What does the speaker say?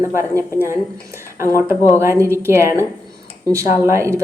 പറഞ്ഞപ്പോൾ ഞാൻ അങ്ങോട്ട് പോകാനിരിക്കുകയാണ്. ഇൻഷാ അള്ളാ.